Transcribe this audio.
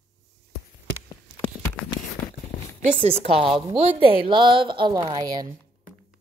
This is called Would They Love a Lion?